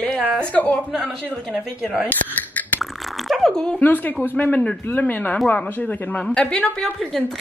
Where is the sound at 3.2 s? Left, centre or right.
Centre.